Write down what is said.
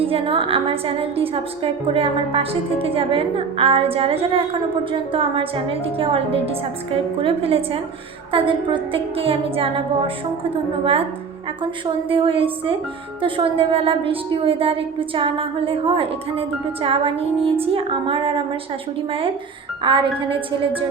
যেন আমার চ্যানেলটি সাবস্ক্রাইব করে আমার পাশে থেকে যাবেন। আর যারা যারা এখনও পর্যন্ত আমার চ্যানেলটিকে অলরেডি সাবস্ক্রাইব করে ফেলেছেন, তাদের প্রত্যেককেই আমি জানাবো অসংখ্য ধন্যবাদ। এখন সন্ধে হয়ে এসেছে, তো সন্ধেবেলা বৃষ্টি ওয়েদার, একটু চা না হলে হয়। এখানে দুটো চা বানিয়ে নিয়েছি, আমার আর আমার শাশুড়ি মায়ের, আর এখানে ছেলের জন্য।